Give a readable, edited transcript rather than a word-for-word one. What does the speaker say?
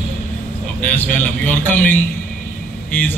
Of the SPLM. Your coming is